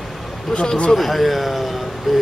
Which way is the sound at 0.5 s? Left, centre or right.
Left.